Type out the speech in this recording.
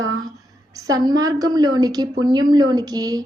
సన్మార్గంలోనికి, పుణ్యంలోనికి.